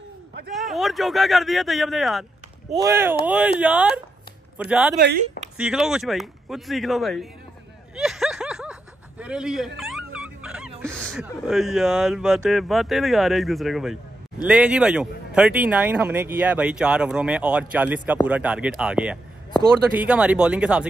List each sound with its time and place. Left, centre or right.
0.6 s a man's voice: centre
4.9 s speech: right
5.6 s a man's voice: centre
7.9 s snicker: centre
9.2 s dog: centre
11.4 s a man's voice: centre